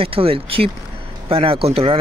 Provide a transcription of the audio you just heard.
Esto del chip para controlar.